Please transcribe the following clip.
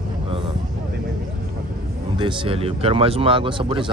Olha lá. Vamos descer ali. Eu quero mais uma água saborizada.